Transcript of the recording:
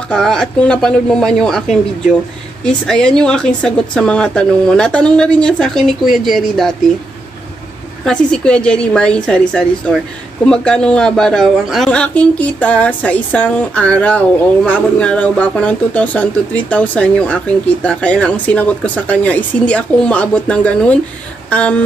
Ka at kung napanood mo man yung aking video, is ayan yung aking sagot sa mga tanong mo. Natanong na rin yan sa akin ni Kuya Jerry dati. Kasi si Kuya Jerry may sari-sari store. Kung magkano nga ba raw ang aking kita sa isang araw o umaabot nga raw ba ako ng 2,000 to 3,000 yung aking kita. Kaya lang ang sinagot ko sa kanya is hindi ako umaabot ng ganun.